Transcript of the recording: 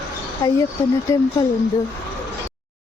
ಅಯ್ಯಪ್ಪನ ಟೆಂಪಲ್ ಉಂಡು.